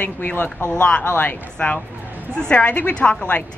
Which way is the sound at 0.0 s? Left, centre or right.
Left.